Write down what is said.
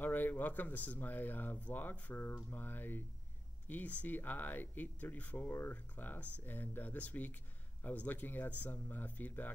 All right, welcome. This is my vlog for my ECI 834 class, and this week I was looking at some feedback.